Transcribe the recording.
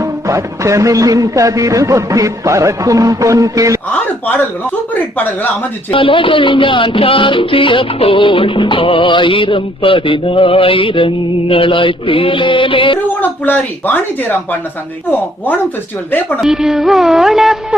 പച്ചനെല്ലിൻ കതിര് കൊത്തി പറക്കും പൊൻകിളി. 6 பாடல்களும் சூப்பர் ஹிட் பாடல்களா அமைஞ்சிச்சு. മലകൾ ഞാൻ ചാർത്തിയപ്പോൾ ആയിരം പതിനായിരങ്ങളായി. திருவோண புலாரி வாணி ஜெயராம் பாடின சாங். இப்போ ஓணம் ஃபெஸ்டிவல் டே பண்ண. തിരുവോണ.